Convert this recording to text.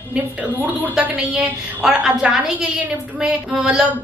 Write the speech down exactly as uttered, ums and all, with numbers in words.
NIFT दूर दूर तक नहीं है और जाने के लिए निफ्ट में मतलब।